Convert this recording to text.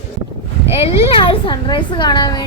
എല്ലാവരും സൺറൈസ് കാണാൻ വേണ്ടി.